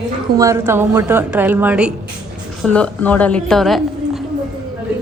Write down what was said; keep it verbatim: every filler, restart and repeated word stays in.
Kumar ತಗೊಂಬಿಟ್ಟು trial ಮಾಡಿ full ನೋಡಲ್ಲಿ ಇಟ್ಟವ್ರೆ.